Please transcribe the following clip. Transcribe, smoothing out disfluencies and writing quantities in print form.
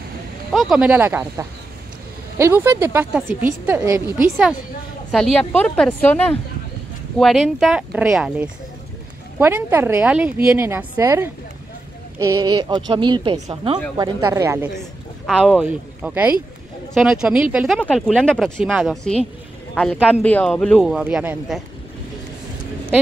O comer a la carta. El buffet de pastas y pizzas salía por persona 40 reales. 40 reales vienen a ser 8.000 pesos, ¿no? 40 reales a hoy, ¿ok? Son 8.000, pero estamos calculando aproximado, ¿sí? Al cambio blue, obviamente.